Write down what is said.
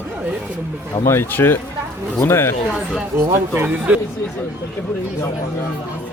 Ama içi bu ne? Oha, bu peynirli.